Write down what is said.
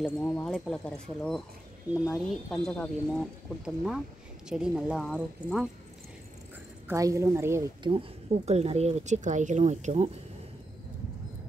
வாழைப்பழ கரைசலோ இந்த மாதிரி பஞ்சகாவியமோ கொடுத்தோம்னா செடி நல்லா ஆரோக்கியமாக காய்களும் நிறைய வைக்கும். பூக்கள் நிறைய வச்சு காய்களும் வைக்கும்.